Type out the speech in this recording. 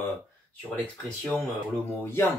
Sur l'expression, sur le mot yang.